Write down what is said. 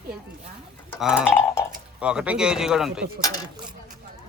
1 KG కూడా ఉంటాయి.